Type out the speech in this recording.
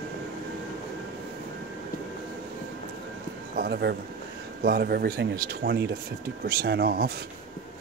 A lot of everything is 20 to 50% off.